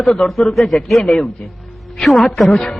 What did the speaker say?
તો 150 રૂપિયા જેટલી નહીં ઉપજે. શું વાત કરો છો?